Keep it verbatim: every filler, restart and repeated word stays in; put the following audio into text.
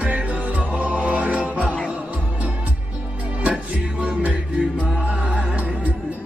Pray the Lord above that she will make you mine.